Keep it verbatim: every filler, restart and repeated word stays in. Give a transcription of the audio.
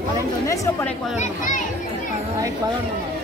¿Para Indonesia o para Ecuador nomás? Para Ecuador nomás.